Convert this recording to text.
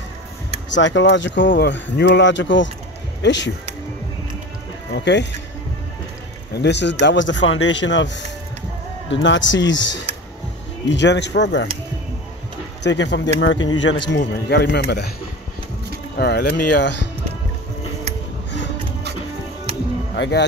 psychological or neurological issue. Okay? And that was the foundation of the Nazis' eugenics program, taken from the American eugenics movement. You got to remember that. All right, let me, I got